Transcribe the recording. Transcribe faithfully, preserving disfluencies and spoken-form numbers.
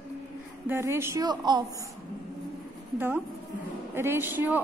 The ratio of the ratio.